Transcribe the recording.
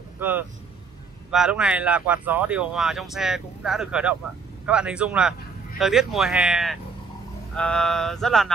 Cơ. Và lúc này là quạt gió điều hòa trong xe cũng đã được khởi động ạ. Các bạn hình dung là thời tiết mùa hè rất là nóng.